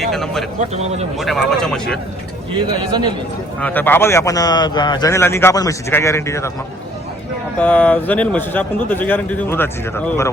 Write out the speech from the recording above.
एक नंबर आहेत. मोठ्या मापाच्या. मोठ्या मापाच्या म्हशी आहेत. हे जणेल. हा, तर बाबा, आपण जनेल आणि गाभण म्हशीची काय गॅरंटी देतात मग? आता जनेल म्हशीची आपण दुधाची गॅरंटी देऊ. दुधाची देतात. हो. बरोबर.